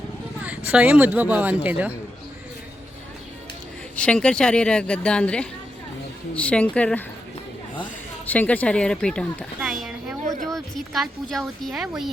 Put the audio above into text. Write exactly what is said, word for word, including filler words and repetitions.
ಸ್ವಯಂ ಉದ್ಭವ ಅಂತ ಇದು. ಶಂಕರಾಚಾರ್ಯರ ಗದ್ದ ಅಂದರೆ ಶಂಕರ ಶಂಕರಾಚಾರ್ಯರ ಪೀಠ ಅಂತ. नारायण है, वो जो शीतकाल पूजा होती है वही।